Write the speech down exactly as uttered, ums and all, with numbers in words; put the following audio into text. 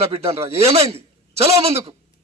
బిడ్డనరా, ఏమైంది, చలో ముందుకు.